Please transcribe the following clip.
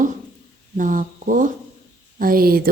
4, 5.